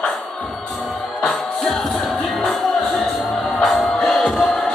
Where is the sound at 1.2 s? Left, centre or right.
Centre.